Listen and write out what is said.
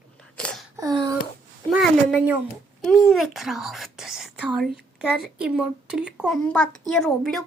У мене на ньому Мінекрафт, Сталкер і Mortal Kombat і Roblox.